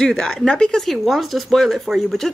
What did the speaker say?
Do that. Not because he wants to spoil it for you, but just